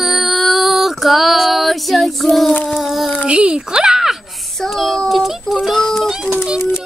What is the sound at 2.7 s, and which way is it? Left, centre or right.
Child singing, centre.